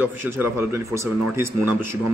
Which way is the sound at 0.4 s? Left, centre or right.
Centre.